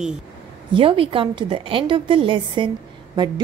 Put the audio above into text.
Here we come to the end of the lesson, but do